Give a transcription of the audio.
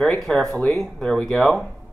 Very carefully, there we go.